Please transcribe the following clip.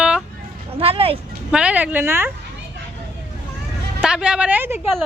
ভালোই ভালোই লাগলো না? তবে আবার এই দিক গেল।